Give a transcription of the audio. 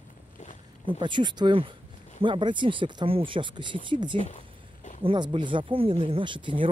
Мы почувствуем, мы обратимся к тому участку сети, где у нас были запомнены наши тренировки.